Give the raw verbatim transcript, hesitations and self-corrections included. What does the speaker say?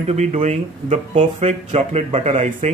To be doing the perfect chocolate butter icing.